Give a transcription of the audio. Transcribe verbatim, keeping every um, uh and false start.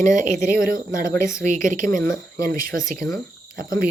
ഇതിനെതിരെ ഒരു നടപടി സ്വീകരിക്കുമെന്ന് ഞാൻ വിശ്വസിക്കുന്നു. അപ്പം.